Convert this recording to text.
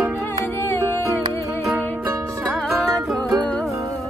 রে সাধক।